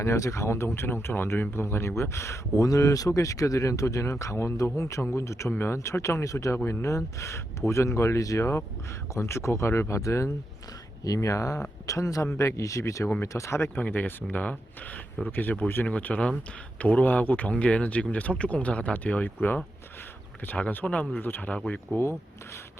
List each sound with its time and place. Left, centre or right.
0.0 s speech: left
5.5 s speech: left
13.7 s speech: left